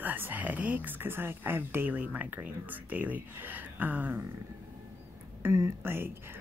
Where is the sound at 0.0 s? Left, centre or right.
Right.